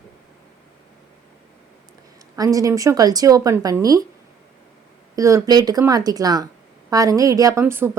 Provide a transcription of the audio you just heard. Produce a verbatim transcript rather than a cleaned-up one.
அஞ்சு நிமிஷம் கழித்து ஓப்பன் பண்ணி இது ஒரு பிளேட்டுக்கு மாற்றிக்கலாம். பாருங்கள், இடியாப்பம் சூப்பர்.